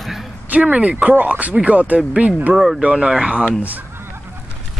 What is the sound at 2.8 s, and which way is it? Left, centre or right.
Speech, right.